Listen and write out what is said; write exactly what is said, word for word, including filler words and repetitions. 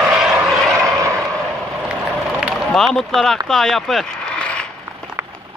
Mahmutlar Akdağ Yapı.